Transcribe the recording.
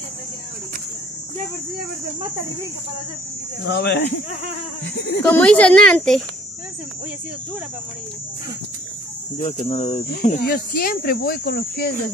Jefferson, mátale y brinca para hacerte un video. No, ve. Como hizo Nante. Oye, ha sido dura para morir. Yo que no le doy. Yo siempre voy con los pies.